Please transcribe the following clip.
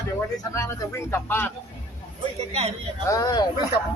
เดี๋ยววันนี้ชนะแล้วจะวิ่งกลับบ้าน เฮ้ยใกล้ๆนี่ เออวิ่งกลับ